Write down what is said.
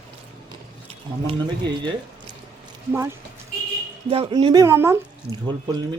মাম্মাম নেবে কি এই যে মাছ নিবি মামা? ঝোল ফোল নিবি?